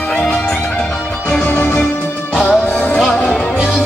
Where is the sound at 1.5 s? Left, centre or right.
Left.